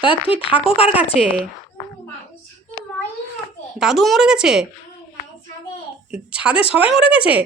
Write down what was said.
তা তুমি থাকো কার কাছে? দাদু মরে গেছে? ছাদে সবাই মরে গেছে?